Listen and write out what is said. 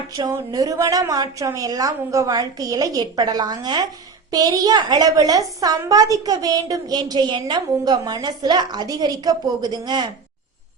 மாற்றம், நிறுவன மாற்றம் எல்லாம் உங்க வாழ்க்கையில ஏற்படலாங்க. பெரிய அளவுல சம்பாதிக்க வேண்டும் என்ற எண்ணம் உங்க மனசுல அதிகரிக்க போகுதுங்க.